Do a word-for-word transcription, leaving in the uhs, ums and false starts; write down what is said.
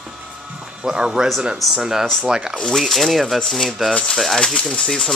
What our residents send us. Like, we, any of us need this, but as you can see, some